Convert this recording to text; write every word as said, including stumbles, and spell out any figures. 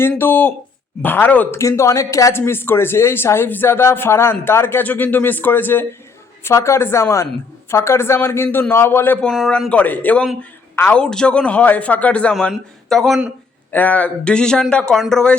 কিন্তু ভারত কিন্তু অনেক ক্যাচ মিস করেছে। এই সাহিবজাদা ফারহান, তার ক্যাচও কিন্তু মিস করেছে। ফখর জামান, ফখর জামান কিন্তু ন বলে পনেরো রান করে এবং আউট যখন হয় ফখর জামান, তখন ডিসিশানটা কন্ট্রোভার্সি।